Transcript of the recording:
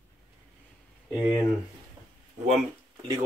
In one legal.